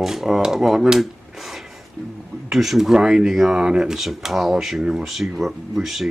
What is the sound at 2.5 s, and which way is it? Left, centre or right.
Speech, centre.